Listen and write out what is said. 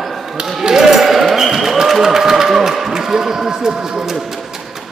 На какую сетку, да? Хорошо, если я такую сетку повешу.